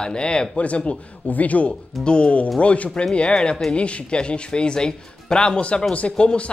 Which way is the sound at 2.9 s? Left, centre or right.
Left.